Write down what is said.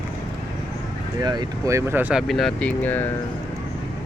Kaya ito po ay masasabi nating